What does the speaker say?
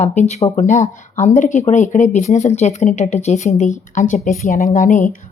పంపించుకోకుండా అందరికీ కూడా ఇక్కడే బిజినెస్లు చేసుకునేటట్టు చేసింది అని చెప్పేసి అనగానే.